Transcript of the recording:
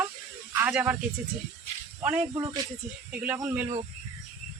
আজ আবার কেচেছি, অনেকগুলো কেচেছি, এগুলো এখন মেলবো।